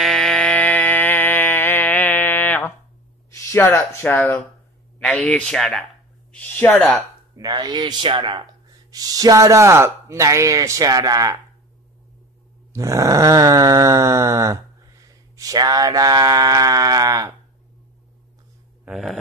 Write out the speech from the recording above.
Shut up, Shiloh. Now you shut up. Shut up. Now you shut up. Shut up. Now you shut up. Shut up.